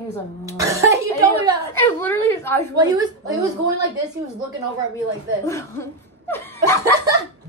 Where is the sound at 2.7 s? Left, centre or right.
Centre.